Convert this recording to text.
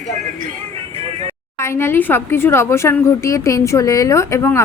Finally সব কিছুর অবসান ঘটিয়ে ট্রেন চলে এলো এবং।